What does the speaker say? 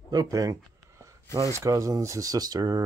No Ping. Not his cousins, his sister.